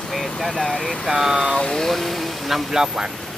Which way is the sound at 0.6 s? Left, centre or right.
Centre.